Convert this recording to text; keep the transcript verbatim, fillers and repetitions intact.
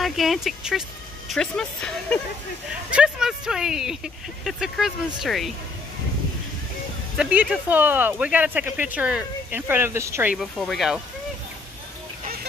Gigantic tris Christmas? Christmas tree. It's a Christmas tree. It's a beautiful. We gotta take a picture in front of this tree before we go.